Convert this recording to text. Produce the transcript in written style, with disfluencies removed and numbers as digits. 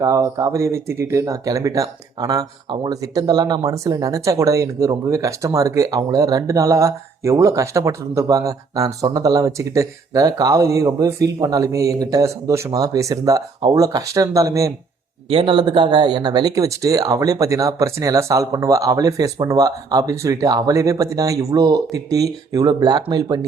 காவேரியவை திட்டிட்டு நான் கிளம்பிட்டேன். ஆனால் அவங்கள திட்டந்தெல்லாம் நான் மனசில் நினச்சா கூட எனக்கு ரொம்பவே கஷ்டமாக இருக்குது. அவங்கள 2 நாளாக எவ்வளோ கஷ்டப்பட்டு இருந்திருப்பாங்க நான் சொன்னதெல்லாம் வச்சுக்கிட்டு. இந்த காவேரி ரொம்பவே ஃபீல் பண்ணாலுமே என்கிட்ட சந்தோஷமாக தான் பேசியிருந்தா. அவ்வளோ கஷ்டம் இருந்தாலுமே ஏன் நல்லதுக்காக என்னை விலைக்கு வச்சுட்டு அவளே பார்த்தீங்கன்னா பிரச்சனையெல்லாம் சால்வ் பண்ணுவா, அவளே ஃபேஸ் பண்ணுவா அப்படின்னு சொல்லிட்டு அவளேவே பார்த்தீங்கன்னா இவ்வளோ திட்டி இவ்வளோ பிளாக்மெயில் பண்ணி.